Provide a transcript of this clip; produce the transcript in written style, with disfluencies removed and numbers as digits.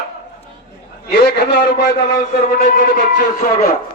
1000 रुपये अनाउन्सर मंडळीकडे बक्षीस स्वागत.